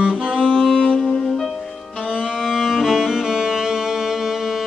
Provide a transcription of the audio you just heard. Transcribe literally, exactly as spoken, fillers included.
(no speech)